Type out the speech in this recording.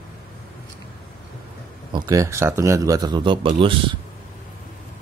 Oke, satunya juga tertutup, bagus.